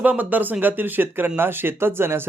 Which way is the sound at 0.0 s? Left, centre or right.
Right.